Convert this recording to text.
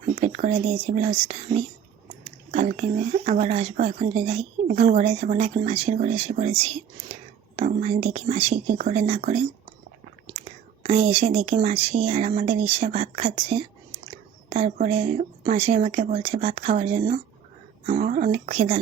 Complete করে দিয়েছি ব্লাউজটা। আমি কালকে আমি আবার আসবো, এখন যে যাই, এখন ঘরে যাবো না, এখন মাসির ঘরে এসে পড়েছি। তো মানে দেখি মাসি কী করে না করে। আমি এসে দেখি মাসি আর আমাদের ঈশা ভাত খাচ্ছে। তারপরে মাসি আমাকে বলছে ভাত খাওয়ার জন্য, আমার অনেক খিদা।